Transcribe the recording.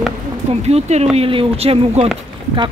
U kompjuteru ili u čemu god. Kako.